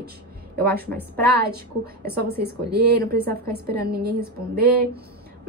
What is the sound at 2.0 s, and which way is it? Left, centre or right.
A woman's voice, right.